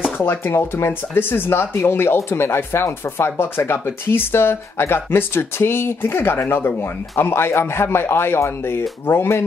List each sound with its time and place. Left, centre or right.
0.2 s speech: left